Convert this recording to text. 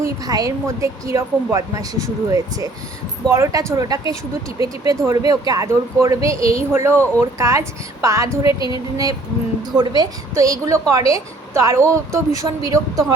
দুই ভাইয়ের মধ্যে কীরকম বদমাশি শুরু হয়েছে। বড়টা ছোটোটাকে শুধু টিপে টিপে ধরবে, ওকে আদর করবে, এই হলো ওর কাজ। পা ধরে টেনে টেনে ধরবে, তো এগুলো করে। তো আর ও তো ভীষণ বিরক্ত হয়।